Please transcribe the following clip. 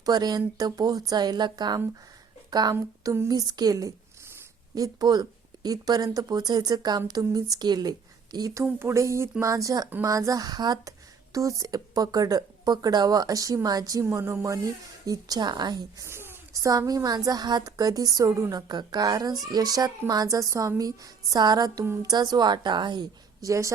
इथपर्यंत पोहोचायला काम तुम्हीच केले. इथपर्यंत पोहोचायचं काम तुम्हीच केले. इथून पुढेही माझा हात तूच पकडावा अशी माझी मनोमनी इच्छा आहे. स्वामी, माझा हात कधीच सोडू नका, कारण यशात माझा स्वामी सारा तुमचाच वाटा आहे. यशात.